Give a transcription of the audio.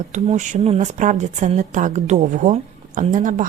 Тому що, ну, насправді це не так довго, не набагато.